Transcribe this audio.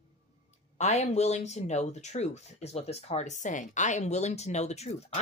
I am willing to know the truth, is what this card is saying. I am willing to know the truth.